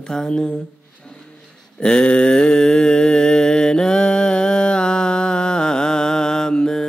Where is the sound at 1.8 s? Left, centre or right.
Left.